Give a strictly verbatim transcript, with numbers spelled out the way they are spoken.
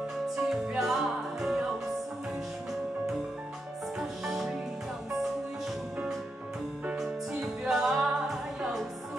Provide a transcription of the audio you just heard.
Тебя я услышу, скажи, я услышу, тебя я услышу.